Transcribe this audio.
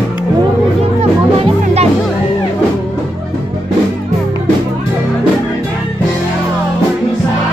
We can get some more money from that dude.